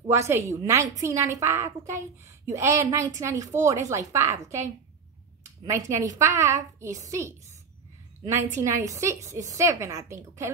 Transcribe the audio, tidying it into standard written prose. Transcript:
Well, I tell you, 1995, okay? You add 1994, that's like 5, okay? 1995 is 6. 1996 is 7, I think, okay?